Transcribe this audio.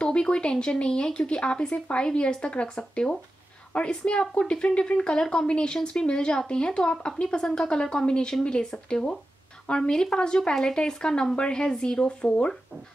तो भी कोई टेंशन नहीं है, क्योंकि आप इसे 5 इयर्स तक रख सकते हो। और इसमें आपको different different colour combinations भी मिल जाते हैं, तो आप अपनी पसंद का कलर कॉम्बिनेशन भी ले सकते हो। और मेरे पास जो पैलेट है इसका नंबर है 04।